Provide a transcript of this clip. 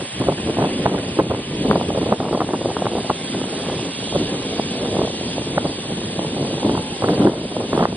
(no speech)